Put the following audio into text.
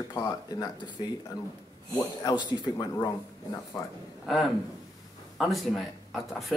Part in that defeat, and what else do you think went wrong in that fight? Honestly, mate, I feel.